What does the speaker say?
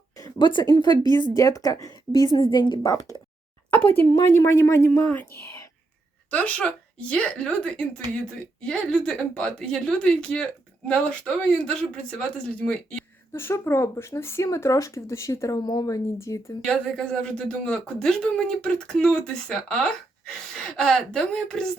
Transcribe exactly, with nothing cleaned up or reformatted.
Бо це інфобіз, детка, бізнес, деньги, бабки. А потім money, money, money, money. То, що є люди-інтуїти, є люди-емпати, є люди, які налаштовані на те, щоб працювати з людьми. І Ну що поробиш? Ну всі ми трошки в душі травмовані діти. Я така завжди думала, куди ж би мені приткнутися, а? А де моє признання?